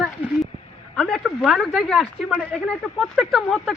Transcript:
আমি একটা ভয়ানক জায়গায় আসছি, মানে এখানে একটা প্রত্যেকটা মুহূর্ত।